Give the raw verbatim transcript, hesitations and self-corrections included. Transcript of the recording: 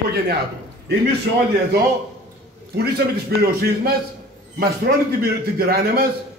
Οικογένειά του. Εμείς όλοι εδώ πουλήσαμε τις περιουσίες μας, μας τρώνε την, την τυράννια μας.